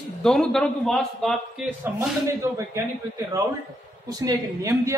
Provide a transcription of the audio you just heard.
दोनों द्रवों की वाष्प दाब के संबंध में जो वैज्ञानिक हुए थे राउल्ट, उसने एक नियम दिया।